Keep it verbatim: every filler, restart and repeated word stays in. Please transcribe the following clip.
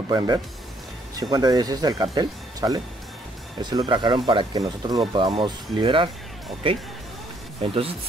Pueden ver, cincuenta días es el cartel, ¿sale? Ese lo trajeron para que nosotros lo podamos liberar, ¿ok? Entonces.